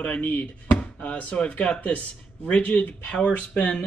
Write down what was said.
What I need. So I've got this Ridgid PowerSpin